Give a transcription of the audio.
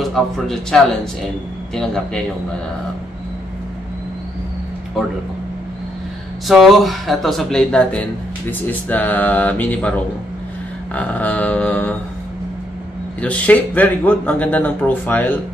Was up for the challenge and tinanggap niya yung order ko. So, ito sa blade natin. This is the mini barong. It was shaped very good. Ang ganda ng profile.